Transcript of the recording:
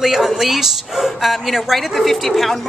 On leash, you know, right at the 50-pound